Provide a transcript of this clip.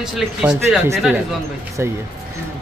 खींचते जाते हैं ना रिजवान भाई। सही है।